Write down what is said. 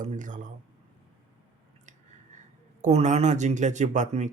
सामील झाला. कोंढाणा जिंकल्याची बातमी.